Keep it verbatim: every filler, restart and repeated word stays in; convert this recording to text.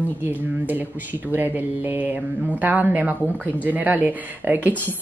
Delle cuciture delle mutande, ma comunque in generale eh, che ci